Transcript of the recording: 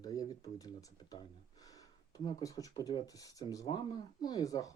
Дає відповіді на це питання. Тому якось хочу поділитися цим з вами. Ну і за.